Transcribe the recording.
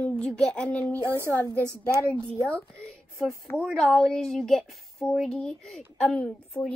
And then we also have this better deal. For $4, you get 40.